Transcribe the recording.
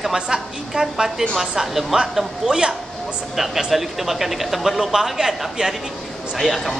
Masak ikan patin masak lemak tempoyak. Oh, sedap kan, selalu kita makan dekat Temerloh Pahang kan. Tapi hari ni saya akan